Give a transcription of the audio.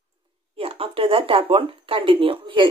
Yeah, after that tap on continue. Here